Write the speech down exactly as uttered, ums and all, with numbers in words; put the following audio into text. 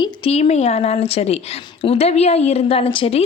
தீமையானாலும் சரி, உதவியாக இருந்தாலும் சரி.